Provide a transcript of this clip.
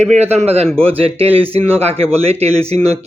এই ভিডিওতে আমরা জানবো যে টেলি চিহ্ন কাকে বলে, টেলি চিহ্ন।